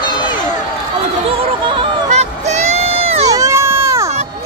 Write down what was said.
아, 저쪽으로 가. 지우야!